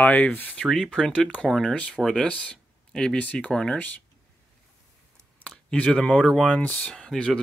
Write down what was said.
I've 3D printed corners for this, ABC corners. These are the motor ones. These are the